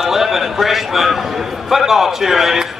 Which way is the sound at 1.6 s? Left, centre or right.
Centre.